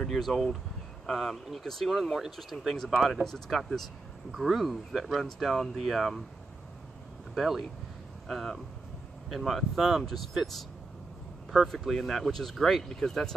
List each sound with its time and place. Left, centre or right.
0.1 s speech: centre
3.0 s speech: centre
7.3 s speech: centre
11.6 s speech: centre